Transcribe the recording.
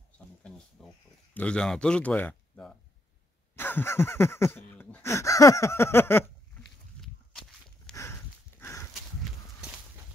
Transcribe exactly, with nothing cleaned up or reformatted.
Самый конец туда уходит. Подожди, она тоже твоя? Да. Серьезно.